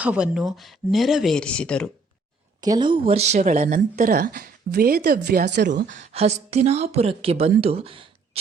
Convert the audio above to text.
ನೆರವೇರಿಸಿದರು. ಕೆಲವು ವರ್ಷಗಳ ನಂತರ ವೇದವ್ಯಾಸರು ಹಸ್ತಿನಾಪುರಕ್ಕೆ ಬಂದು.